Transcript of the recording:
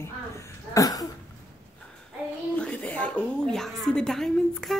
Look at that. Oh, y'all see the diamonds cut?